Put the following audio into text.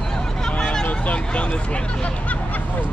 No, it's down this way.